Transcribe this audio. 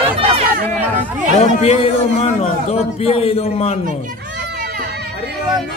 Dos pies y dos manos, dos pies y dos manos.